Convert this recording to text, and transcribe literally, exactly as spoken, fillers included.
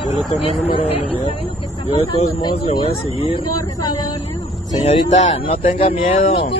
Yo le tomo el número de la unidad. Yo de todos modos le voy a seguir. Por favor. Señorita, no tenga miedo.